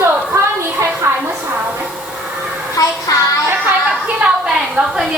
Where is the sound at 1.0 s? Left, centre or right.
Right.